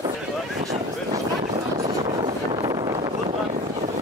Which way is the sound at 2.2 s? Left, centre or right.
Right.